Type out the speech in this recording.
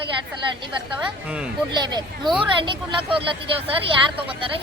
ಎರಡ್ ಸಲ ಅಂಡಿ ಬರ್ತಾವ, ಕುಡ್ಲೇಬೇಕು. ಮೂರ್ ಅಂಡಿ ಕುಡ್ಲಕ್ ಹೋಗ್ಲತ್ತಿದೇವ್ ಸರ್. ಯಾರ್ ತಗೋತಾರ?